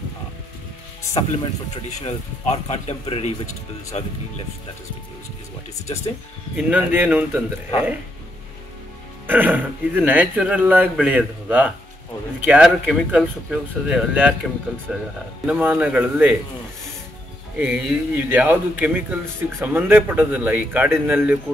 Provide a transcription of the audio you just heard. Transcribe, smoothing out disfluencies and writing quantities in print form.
Supplement for traditional or contemporary vegetables or the green leaf that has been used is what he's suggesting. ಇನ್ನೊಂದೇನು ಅಂತಂದ್ರೆ, ಇದು natural ಆಗಿ ಬೆಳೆಯೋದು, ಹೌದಾ? ಇದಕ್ಕೆ ಯಾರು ಕೆಮಿಕಲ್ಸ್ ಉಪಯೋಗಿಸೋದೇ, ಅಲ್ಲಿ ಯಾರು ಕೆಮಿಕಲ್ಸ್ ದಿನಮಾನಗಳಲ್ಲಿ ಇದು ಯಾವುದು ಕೆಮಿಕಲ್ಸ್ ಸಂಬಂಧೇ ಪಡೋದಿಲ್ಲ ಈ ಕಾಡಿನಲ್ಲಿ.